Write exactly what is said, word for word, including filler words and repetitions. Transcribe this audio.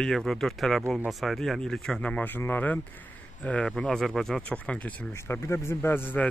Euro dörd tələbi olmasaydı, yəni ili köhnə maşınların e, bunu Azərbaycana çoxdan keçirmişlər. Bir də bizim bəzi izləyicilər